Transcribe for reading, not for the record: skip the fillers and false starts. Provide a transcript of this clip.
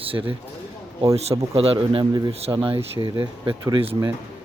Kayseri. Oysa bu kadar önemli bir sanayi şehri ve turizmi.